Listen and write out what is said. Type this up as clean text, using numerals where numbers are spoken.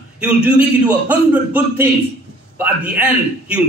He will make you do 100 good things. But at the end, He will